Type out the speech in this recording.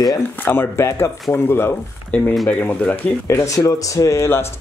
আমার ব্যাকআপ ফোনগুলাও এই মেইন ব্যাগের মধ্যে রাখি। এটা ছিল হচ্ছে লাস্ট।